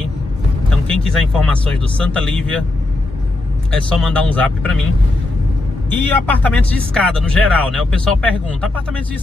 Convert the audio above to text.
Então quem quiser informações do Santa Lívia, é só mandar um zap pra mim. E apartamentos de escada no geral, né? O pessoal pergunta, apartamentos de